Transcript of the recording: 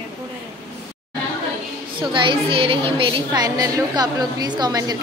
So guys ये रही मेरी फाइनल लुक। आप लोग प्लीज़ कमेंट करके।